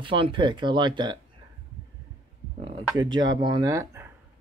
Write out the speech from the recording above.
Fun pick. I like that. Good job on that.